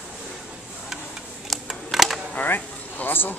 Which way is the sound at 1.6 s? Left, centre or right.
Centre.